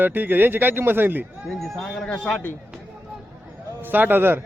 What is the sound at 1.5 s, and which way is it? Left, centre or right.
Speech, centre.